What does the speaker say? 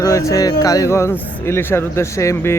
রয়েছে কালীগঞ্জ ইলিশার উদ্দেশ্যে এমবি।